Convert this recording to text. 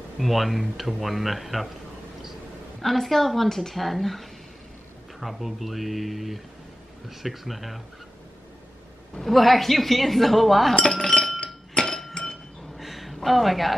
1 to 1.5 thumbs. On a scale of 1 to 10. Probably a 6.5. Why are you being so loud? Oh my gosh.